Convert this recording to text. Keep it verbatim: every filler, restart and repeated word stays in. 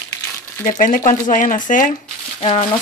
Depende cuántos vayan a hacer. Uh, no.